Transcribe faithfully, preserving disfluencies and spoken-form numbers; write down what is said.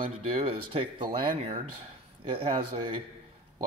Going to do is take the lanyard. It has a